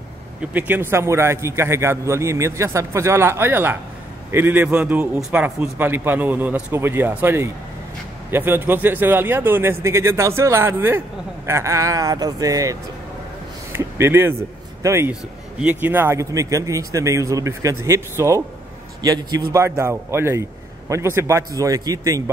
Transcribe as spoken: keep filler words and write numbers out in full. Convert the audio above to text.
E o pequeno samurai aqui encarregado do alinhamento já sabe o que fazer. Olha lá, olha lá. Ele levando os parafusos para limpar no, no, na escova de aço, olha aí. E afinal de contas, você é o alinhador, né? Você tem que adiantar o seu lado, né? Tá certo. Beleza? Então é isso. E aqui na Águia Automecânica a gente também usa lubrificantes Repsol e aditivos Bardahl. Olha aí. Onde você bate os olhos aqui tem